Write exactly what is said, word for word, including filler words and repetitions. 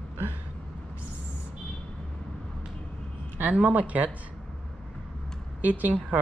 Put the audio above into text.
And mama cat eating her.